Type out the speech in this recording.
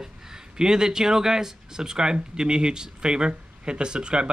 If you're new to the channel, guys, subscribe. Do me a huge favor. Hit the subscribe button.